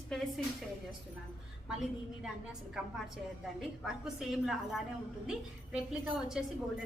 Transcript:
Space silk sale చేస్తున్నాను. మళ్ళీ దీన్ని దాన్ని అసలు కంపేర్ చేయొద్దండి. వర్క్ సేమ్ అలానే ఉంటుంది. రెప్లికా వచ్చేసి గోల్డెన్.